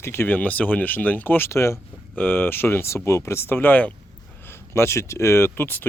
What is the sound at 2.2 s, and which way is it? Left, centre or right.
Speech, left.